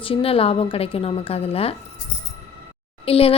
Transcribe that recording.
சின்ன லாபம் கிடைக்கும் நமக்கு அதில். இல்லைன்னா.